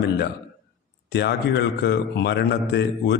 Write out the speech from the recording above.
ത്യാഗികൾക്ക് മരണത്തെ ഒരു.